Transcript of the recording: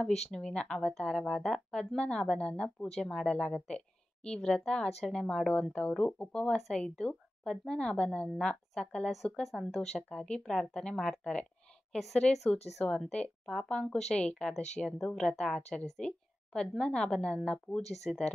ವಿಷ್ಣುವಿನ ಅವತಾರವಾದ ಪದ್ಮನಾಭನನ್ನು ಪೂಜೆ ಮಾಡಲಾಗುತ್ತೆ. ಈ ವ್ರತ ಆಚರಣೆ ಮಾಡುವಂಥವರು ಉಪವಾಸ ಇದ್ದು ಪದ್ಮನಾಭನನ್ನು ಸಕಲ ಸುಖ ಸಂತೋಷಕ್ಕಾಗಿ ಪ್ರಾರ್ಥನೆ ಮಾಡ್ತಾರೆ. ಹೆಸರೇ ಸೂಚಿಸುವಂತೆ ಪಾಪಾಂಕುಶ ಏಕಾದಶಿಯಂದು ವ್ರತ ಆಚರಿಸಿ ಪದ್ಮನಾಭನನ್ನು ಪೂಜಿಸಿದರೆ.